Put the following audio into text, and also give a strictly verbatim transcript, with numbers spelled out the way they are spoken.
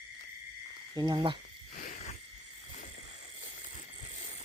เห็นยังบ่